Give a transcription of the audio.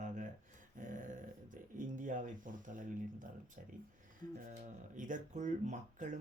இந்தியாவை பொறுத்தளவில் இருந்தாலும் சரி, இதற்குள் மக்களும்.